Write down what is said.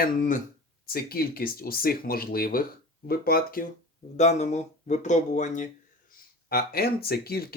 N – це кількість усіх можливих випадків в даному випробуванні, а M – це кількість.